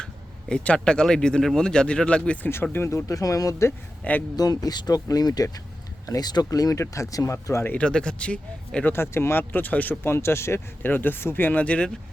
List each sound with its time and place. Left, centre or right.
0.0 s speech: centre
2.9 s speech: left
4.4 s speech: left
7.8 s speech: centre
8.9 s speech: left
9.4 s speech: left
10.0 s speech: left
10.8 s speech: left
11.6 s speech: left